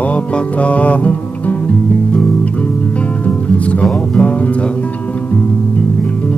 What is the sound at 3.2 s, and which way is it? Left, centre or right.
Music, left.